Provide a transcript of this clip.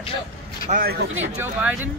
I hope Joe Biden.